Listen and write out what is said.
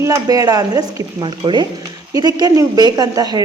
ಇಲ್ಲ ಬೇಡ ಅಂದರೆ ಸ್ಕಿಪ್ ಮಾಡ್ಕೊಳ್ಳಿ. ಇದಕ್ಕೆ ನೀವು ಬೇಕಂತ ಹೇಳಿ.